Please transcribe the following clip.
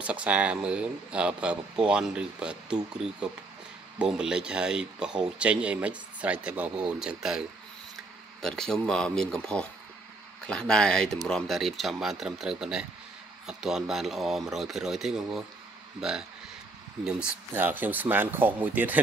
សិក្សាមើលប្រើប្រព័ន្ធឬប្រើទូកឬក៏បូមបលិចហើយបហូរចេញអីមិនស្រេចតែបងប្អូនអញ្ចឹងទៅតែខ្ញុំមានកំហុសខ្លះដែរហើយតម្រាំតែរៀបចំបានត្រឹមត្រូវប៉ុណ្ណេះអត់ទាន់បានល្អ100%ទេបងប្អូនបាទខ្ញុំស្មានខុសមួយទៀត។